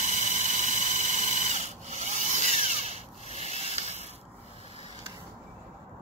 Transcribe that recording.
(no speech)